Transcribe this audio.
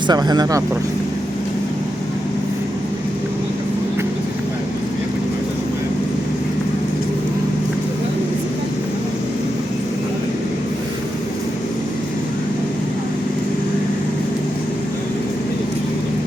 Сам генератор.